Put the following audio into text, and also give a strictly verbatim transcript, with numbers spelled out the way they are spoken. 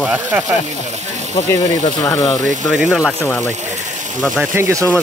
पक्कै पनि दर्शक महानुभावहरू, एकदमै निन्द्रा लाग्छ उहाँलाई। ल, thank you so much.